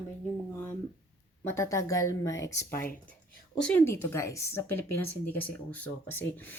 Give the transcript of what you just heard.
Yung mga matatagal ma-expired. Uso yun dito, guys. Sa Pilipinas hindi kasi uso. Kasi